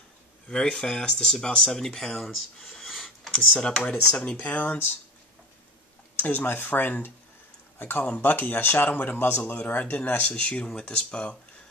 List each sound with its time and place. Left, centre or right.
0.5 s speech: centre
3.3 s speech: centre
3.8 s speech: left
6.1 s speech: left